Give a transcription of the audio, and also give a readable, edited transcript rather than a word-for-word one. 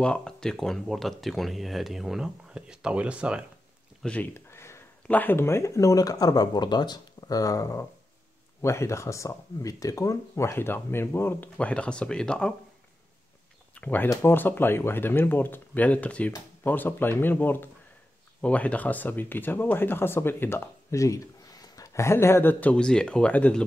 والتيكون. بوردة التيكون هي هذه هنا، هذه الطاولة الصغيرة. جيد. لاحظ معي أن هناك أربع بوردات، واحدة خاصة بالتيكون، واحدة main board، واحدة خاصة بإضاءة، واحدة power supply، واحدة main board، بهذا الترتيب: power supply، main board، وواحدة خاصة بالكتابة، واحدة خاصة بالإضاءة. جيد. هل هذا التوزيع أو عدد